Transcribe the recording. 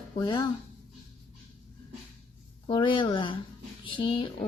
고요. Gorilla,